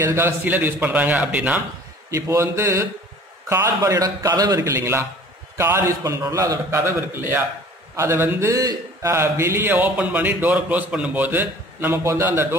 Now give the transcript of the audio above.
எதுக்காக சீலர் யூஸ் பண்ணுறாங்க அப்படின்னா, இப்போ வந்து கார் பாடியோட கதவு இருக்கு இல்லைங்களா, கார் யூஸ் பண்ணுறோம்ல, அதோட கதவு இருக்கு இல்லையா, அதை வந்து வெளியே ஓப்பன் பண்ணி டோரை க்ளோஸ் பண்ணும்போது நமக்கு வந்து அந்த டோர்